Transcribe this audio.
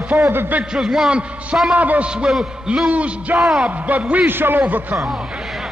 Before the victory is won, some of us will lose jobs, but we shall overcome.